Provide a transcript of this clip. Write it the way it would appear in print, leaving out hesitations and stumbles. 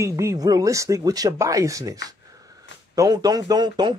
Be realistic with your biasness. Don't